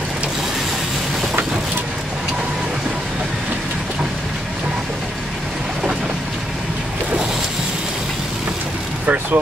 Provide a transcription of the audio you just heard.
First, what